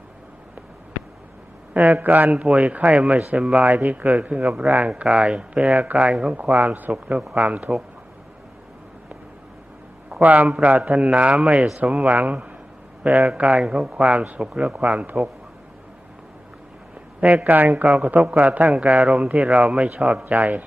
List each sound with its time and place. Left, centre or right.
1.7 s a man's voice: right
2.3 s a man's voice: right
4.9 s speech: centre; by 6.9 s right
6.9 s speech: right
10.2 s a man's voice: right
17.2 s a man's voice: right
17.4 s a man's voice: right